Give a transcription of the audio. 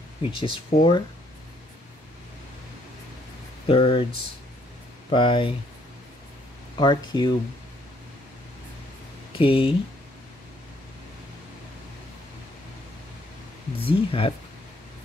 Which is 4 thirds pi r cube k z hat.